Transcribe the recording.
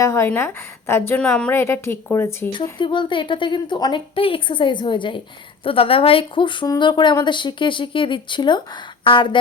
হয় না, তার জন্য আমরা এটা ঠিক করেছি। সত্যি বলতে এটাতে কিন্তু অনেকটাই এক্সারসাইজ হয়ে যায়। তো দাদাভাই খুব সুন্দর করে আমাদের শিখিয়ে শিখিয়ে দিচ্ছিল। আর।